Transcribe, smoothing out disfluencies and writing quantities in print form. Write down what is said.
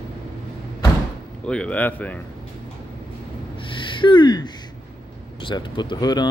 Look at that thing. Sheesh. Just have to put the hood on.